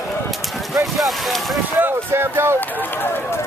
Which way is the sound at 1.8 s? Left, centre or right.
Right.